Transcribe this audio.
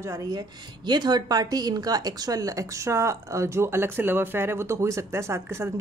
जा रही है। ये थर्ड पार्टी इनका एक्स्ट्रा जो अलग से लव अफेयर है वो तो हो ही सकता है, साथ के साथ।